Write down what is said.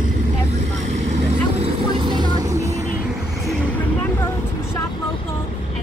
Everybody. And we just want to say to our community to remember to shop local. And